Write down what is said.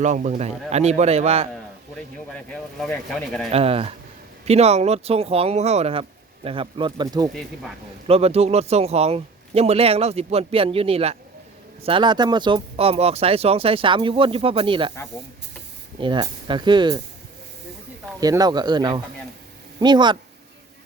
ลองเบิ่งได้อันนี้บ่ได้ว่า ผู้ได้หิวก็ได้แถวเราแวกแถวนี้ก็ได้ พี่น้องรถส่งของหมู่เฮานะครับรถบรรทุก 40 บาทผม รถบรรทุกรถส่งของยังมื้อแรงเราสิป้วนเปี้ยนอยู่นี่แหละศาลาธรรมศพอ้อมออกสาย2สาย3อยู่วนอยู่พ่อปานนี้แหละ ครับผม นี่แหละก็คือ เห็นเราก็เอิ้นเอา ครับแม่น มีฮอด